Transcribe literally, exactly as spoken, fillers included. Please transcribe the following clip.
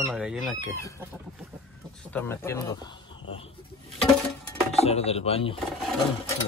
Una gallina que se está metiendo a hacer del baño. Bueno,